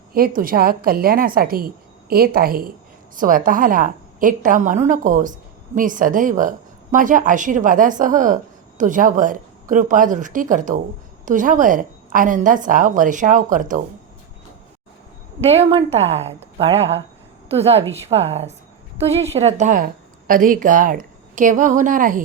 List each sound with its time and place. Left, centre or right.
0.1 s a woman's voice: right
15.4 s a woman's voice: right